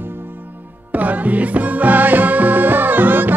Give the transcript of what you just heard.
कति सुहायो।